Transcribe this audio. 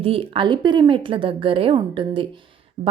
ఇది అలిపిరి మెట్ల దగ్గరే ఉంటుంది.